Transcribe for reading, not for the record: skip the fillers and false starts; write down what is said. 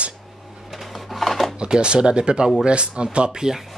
Okay, so that the paper will rest on top here.